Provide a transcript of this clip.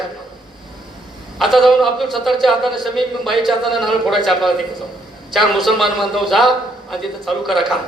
आता जाऊन अब्दुल सत्तारच्या हाताने, शमीम बाईच्या हाताने नारळ फोडायचे आपल्याला तिथे जाऊन. चार मुसलमान बांधव जा आणि तिथं चालू करा काम.